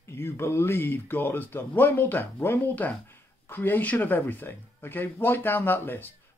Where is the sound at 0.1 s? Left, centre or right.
Left.